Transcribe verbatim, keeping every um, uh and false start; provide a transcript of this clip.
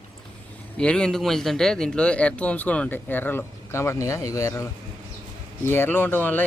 ఎరువు ఎందుకు మంచిదంటే దీంట్లో ఎర్త్ వామ్స్ కూడా ఉంటాయి. ఎర్రలు కనబడుతున్నాయిగా, ఇగో ఎర్రలు. ఈ ఎర్రలు ఉండటం వల్ల.